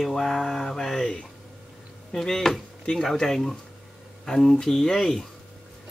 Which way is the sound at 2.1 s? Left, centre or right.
Centre.